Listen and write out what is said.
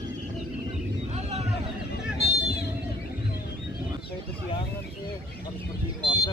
Saya kesiangan sih, harus bersihin motor.